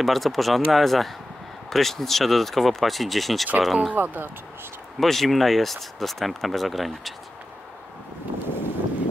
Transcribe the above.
Bardzo porządne, ale za prysznic trzeba dodatkowo płacić 10 koron. Ciepłą wodę oczywiście. Bo zimna jest dostępna bez ograniczeń.